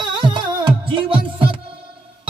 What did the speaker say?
जीवन.